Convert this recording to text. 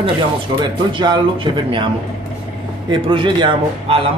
Quando abbiamo scoperto il giallo ci fermiamo e procediamo alla